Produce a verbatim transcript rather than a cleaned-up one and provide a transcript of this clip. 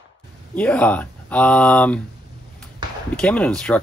Yeah. Um, became an instructor.